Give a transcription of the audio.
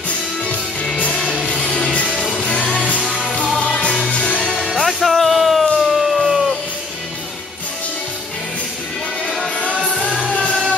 박수!